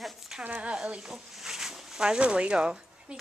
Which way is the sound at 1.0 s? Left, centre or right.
Centre.